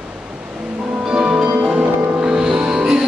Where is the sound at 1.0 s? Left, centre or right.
Right.